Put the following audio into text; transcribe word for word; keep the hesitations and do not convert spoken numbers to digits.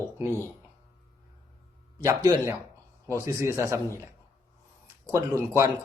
กนี้ ยับเยินแล้วเว้าซื่อๆซะส่ำนี้แหละ คนรุ่นก่อน